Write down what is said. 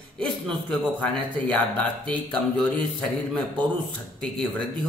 इस नुस्खे को खाने से याददाश्ती, कमजोरी, शरीर में पौरुष शक्ति की वृद्धि।